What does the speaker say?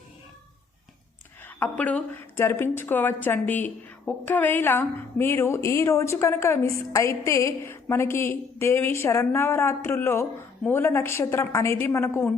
అప్పుడు జరిపించుకోవచ్చండి. ఒక్కవేళ మీరు ఈ రోజు కనుక మిస్ అయితే మనకి దేవి శరన్నవరాత్రుల్లో మూల నక్షత్రం అనేది మనకు.